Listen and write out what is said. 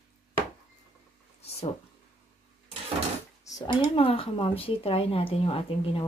So, ayan mga kamamshi, try natin yung ating ginawa.